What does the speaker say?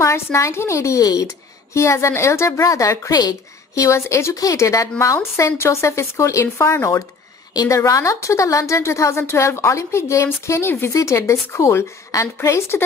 March 1988. He has an elder brother, Craig. He was educated at Mount St. Joseph School in Far North. In the run-up to the London 2012 Olympic Games, Kenny visited the school and praised the